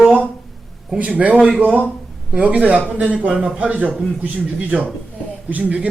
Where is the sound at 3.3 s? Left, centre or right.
Centre.